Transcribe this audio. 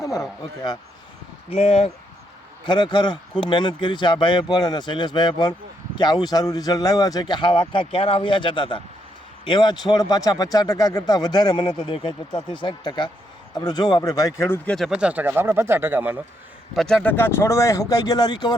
તમારો? ઓકે, હા. એટલે ખરેખર ખૂબ મહેનત કરી છે આ ભાઈએ પણ અને શૈલેષભાઈએ પણ કે આવું સારું રિઝલ્ટ લાવ્યા છે કે હા, આખા ક્યારે આવ્યા જતા હતા એવા છોડ પાછા 50% કરતાં વધારે મને તો દેખાય, 50થી 60%. આપણે જો આપણે ભાઈ ખેડૂત કહે છે 50%, તો આપણે 50% માનો. 50% છોડવાય સુકાઈ ગયેલા રિકવર.